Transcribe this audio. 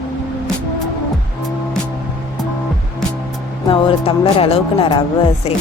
நான் ஒரு டம்ளர் அளவுக்கு நான் ரவை.